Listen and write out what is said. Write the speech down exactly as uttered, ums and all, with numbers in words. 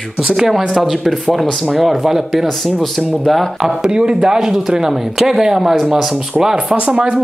Você quer um resultado de performance maior? Vale a pena sim você mudar a prioridade do treinamento. Quer ganhar mais massa muscular? Faça mais